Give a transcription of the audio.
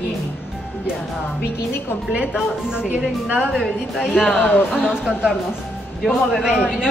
Ya. Ajá. ¿Bikini completo? ¿No quieren nada de vellito ahí? No. ¿O los contornos? Yo, como bebé.